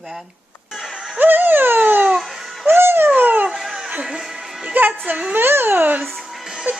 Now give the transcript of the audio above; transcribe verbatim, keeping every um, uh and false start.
Bad. Woo! Woo! You got some moves. Look.